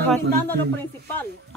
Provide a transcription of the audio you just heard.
Pintando lo principal.